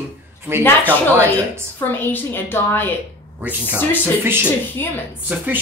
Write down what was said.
From eating carbohydrates. From eating a diet rich in carbs. Suited to humans.